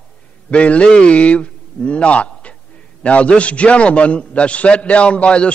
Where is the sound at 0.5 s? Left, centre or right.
Left.